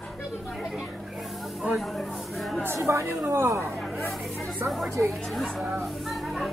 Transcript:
哦，7、8年了嘛，3块钱一斤是。